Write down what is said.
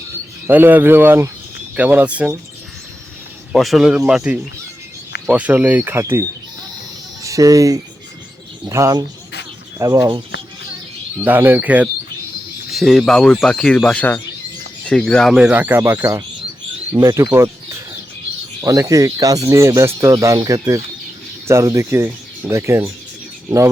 Hello everyone, কেমন আছেন? ফসলের মাটি, ফসলেই খাঁটি, সেই ধান এবং ধানের ক্ষেত, সেই বাবুই পাখির বাসা, সেই গ্রামের আঁকা বাঁকা মেঠোপথ। অনেকে কাজ নিয়ে ব্যস্ত ধান ক্ষেতের চারিদিকে দেখেন।